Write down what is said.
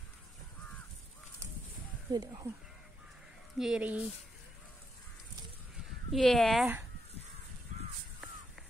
ये देखो, ये रही, ये है।